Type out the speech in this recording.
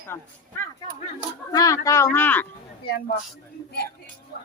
595 เรียนบอก